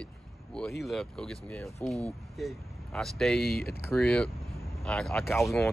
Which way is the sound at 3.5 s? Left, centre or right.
Left.